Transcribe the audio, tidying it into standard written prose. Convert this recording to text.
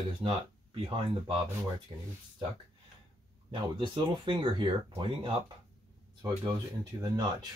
It is not behind the bobbin where it's going to get stuck. Now with this little finger here pointing up, so it goes into the notch.